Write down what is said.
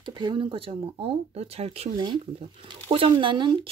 또 배우는 거죠. 뭐, 너 잘 키우네. 그러면서 호접란은.